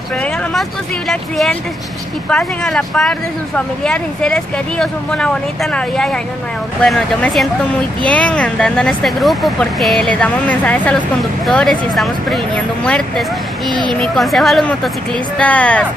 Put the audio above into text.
Prevengan lo más posible accidentes y pasen a la par de sus familiares y seres queridos una bonita Navidad y Año Nuevo. Bueno, yo me siento muy bien andando en este grupo porque les damos mensajes a los conductores y estamos previniendo muertes. Y mi consejo a los motociclistas